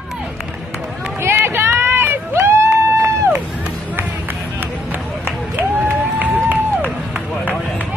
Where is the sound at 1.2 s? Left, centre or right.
Right.